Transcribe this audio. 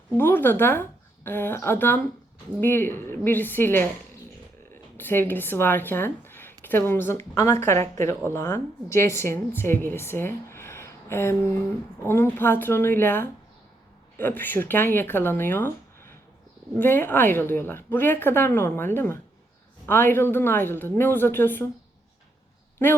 Burada da adam birisiyle sevgilisi varken kitabımızın ana karakteri olan Jess'in sevgilisi onun patronuyla öpüşürken yakalanıyor ve ayrılıyorlar. Buraya kadar normal, değil mi? Ayrıldın ayrıldın. Ne uzatıyorsun? Ne